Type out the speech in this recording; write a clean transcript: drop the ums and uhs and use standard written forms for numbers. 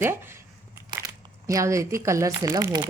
ಯಾವುದೇ ರೀತಿ ಕಲರ್ಸ್ ಎಲ್ಲ ಹೋಗೋ.